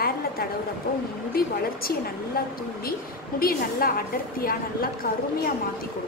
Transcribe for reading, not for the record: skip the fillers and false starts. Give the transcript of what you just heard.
ஹேரில் தடவுறப்போ உங்கள் முடி வளர்ச்சியை நல்லா தூண்டி முடியை நல்லா அடர்த்தியாக நல்லா கருமையாக மாற்றி கொடுக்கும்.